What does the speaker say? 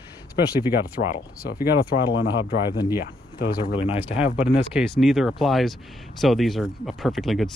Especially if you got a throttle. So if you got a throttle and a hub drive, then yeah, those are really nice to have. But in this case, neither applies. So these are a perfectly good